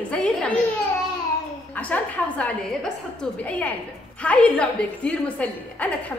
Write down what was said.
زي الرمل. عشان تحافظوا عليه بس حطوه بأي علبة. هاي اللعبة كتير مسلية، أنا تحمست.